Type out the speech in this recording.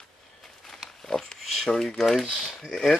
I'll show you guys it.